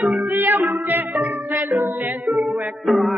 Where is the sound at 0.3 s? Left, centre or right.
Right.